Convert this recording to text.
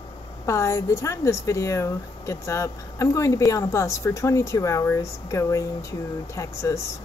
By the time this video gets up, I'm going to be on a bus for 22 hours going to Texas.